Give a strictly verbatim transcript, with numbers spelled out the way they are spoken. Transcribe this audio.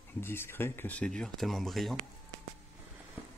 Discret que c'est dur, tellement brillant.